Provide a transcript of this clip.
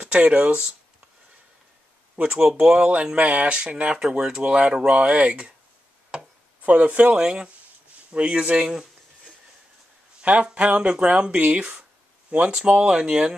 potatoes, which we'll boil and mash, and afterwards we'll add a raw egg. For the filling, we're using half pound of ground beef, one small onion,